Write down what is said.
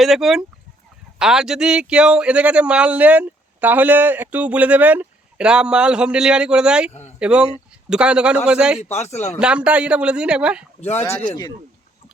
এই দেখুন, আর যদি কেউ এদের কাছে মাল নেন তাহলে একটু বলে দেবেন, এরা মাল হোম ডেলিভারি করে দেয় এবং দোকানে দোকানও করে দেয়। পার্সেল। নামটা এটা বলে দিন একবার। জয় চিকেন।